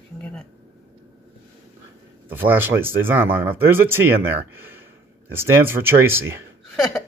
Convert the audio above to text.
Can get it. The flashlight stays on long enough. There's a T in there. It stands for Tracy.